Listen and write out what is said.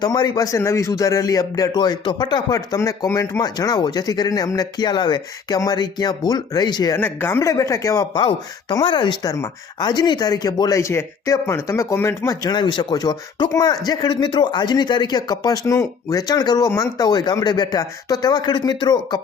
તમારી પાસે નવી સુધારેલી અપડેટ હોય તો ફટાફટ તમને કોમેન્ટમાં જણાવો, જેથી કરીને અમને ખ્યાલ આવે કે અમારી ક્યાં ભૂલ રહી છે અને ગામડે બેઠા કેવા ભાવ તમારા વિસ્તારમાં આજની તારીખે બોલાય છે તે પણ તમે કોમેન્ટમાં જણાવી શકો છો. ટૂંકમાં જે ખેડૂત મિત્રો આજની તારીખે કપાસનું વેચાણ કરવા માંગતા હોય ગામડે બેઠા, તો તેવા ખેડૂત મિત્રો.